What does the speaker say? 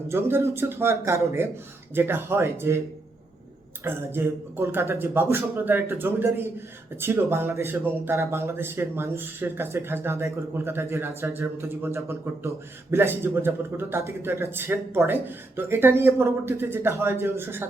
জমিদারি উচ্ছেদ হওয়ার কারণে যেটা হয় যে কলকাতার যে বাবু সম্প্রদায়ের একটা জমিদারি ছিল বাংলাদেশ, এবং তারা বাংলাদেশের মানুষের কাছে খাজনা আদায় করে কলকাতায় যে রাজরাজ্যের মতো জীবনযাপন করতো, বিলাসী জীবনযাপন করতো, তাতে কিন্তু একটা ছেদ পড়ে। তো এটা নিয়ে পরবর্তীতে যেটা হয় যে 1947